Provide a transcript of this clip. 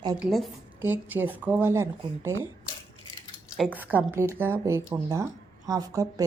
Eggless cake చేసుకోవాలనుకుంటే eggs కంప్లీట్గా వేయకుండా హాఫ్ కప్.